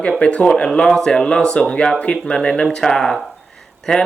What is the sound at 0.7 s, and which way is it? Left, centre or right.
Speech, centre.